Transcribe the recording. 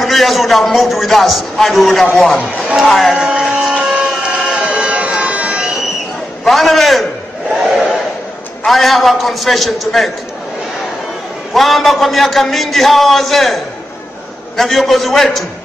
Luhyas would have moved with us and we would have won. I regret. Bana beru, I have a confession to make kwamba kwa miaka mingi hawa wazee na viongozi wetu.